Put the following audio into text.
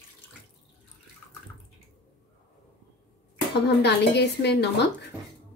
अब हम डालेंगे इसमें नमक।